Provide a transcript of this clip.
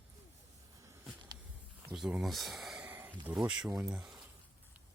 Ось у нас дорощування.